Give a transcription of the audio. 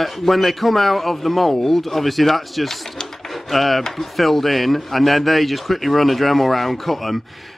When they come out of the mould, obviously that's just filled in, and then they just quickly run a Dremel round, cut them.